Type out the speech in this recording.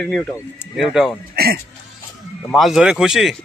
New town. New town. মাছ ধরে খুশি?